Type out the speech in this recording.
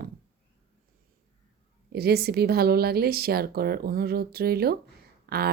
Recipe ভালো লাগলে share করার অনুরোধ রইল। আর।